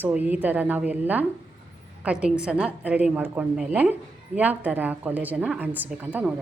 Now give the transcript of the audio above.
So ಈ ಥರ ನಾವೆಲ್ಲ ಕಟ್ಟಿಂಗ್ಸನ್ನು ರೆಡಿ ಮಾಡ್ಕೊಂಡ್ಮೇಲೆ ಯಾವ ಥರ ಕಾಲೇಜನ್ನು ಅಂಟಿಸ್ಬೇಕಂತ ನೋಡೋಣ.